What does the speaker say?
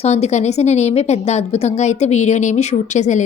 So అందుకనేసి నేనేమి పెద్ద అద్భుతంగా అయితే వీడియోని ఏమి షూట్ చేసేలేదు.